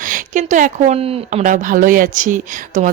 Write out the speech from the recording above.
কিন্তু এখন আমরা ভালোই আছি। তোমাদের।